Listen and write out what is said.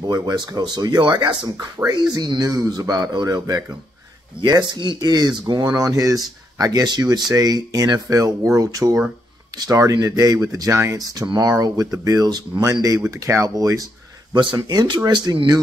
Boy West Coast. So, yo, I got some crazy news about Odell Beckham. Yes, he is going on his, I guess you would say, NFL World Tour, starting today with the Giants, tomorrow with the Bills, Monday with the Cowboys. But some interesting news.